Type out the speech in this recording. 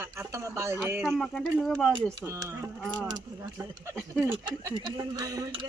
అత్తమ్మ బాగా చేయదు. అత్తమ్మ కంటే నువ్వే బాగా చేస్తావు. నేను బాగా మంచిగా.